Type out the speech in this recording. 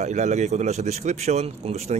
Ilalagay ko na lang sa description kung gusto.